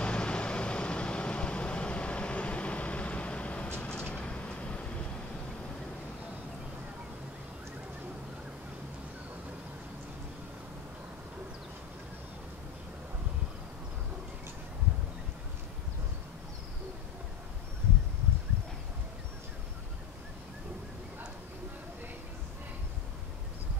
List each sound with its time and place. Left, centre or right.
0.0 s vehicle: left